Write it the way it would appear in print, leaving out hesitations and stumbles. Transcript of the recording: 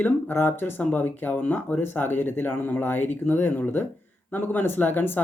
Rapture സംഭവിക്കാവുന്ന ഒരു സാഹചര്യത്തിലാണ് നമ്മളായിരിക്കുന്നത് എന്നുള്ളത് നമുക്ക് മനസ്സിലാക്കാൻ.